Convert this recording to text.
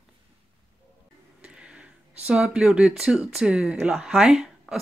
Så blev det tid til, eller hej, og